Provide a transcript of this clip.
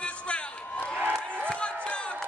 This rally. And it's our job.